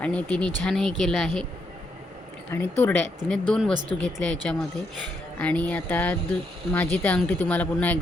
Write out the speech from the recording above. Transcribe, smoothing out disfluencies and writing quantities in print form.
आणि तिने छान हे केलं आहे. आणि तोरड्या तिने दोन वस्तू घेतल्या याच्यामध्ये. आणि आता माझी त्या अंगठी तुम्हाला पुन्हा.